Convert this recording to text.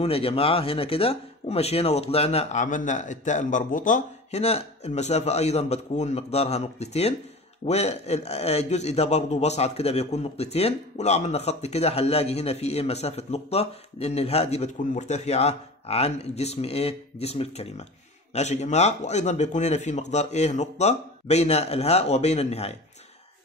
يا جماعة هنا كده، ومشينا وطلعنا عملنا التاء المربوطة. هنا المسافة أيضا بتكون مقدارها نقطتين، والجزء ده برضو بصعد كده بيكون نقطتين. ولو عملنا خط كده هنلاقي هنا في إيه مسافة نقطة، لأن الهاء دي بتكون مرتفعة عن جسم إيه؟ جسم الكلمة. ماشي يا جماعة. وأيضا بيكون هنا في مقدار إيه؟ نقطة بين الهاء وبين النهاية.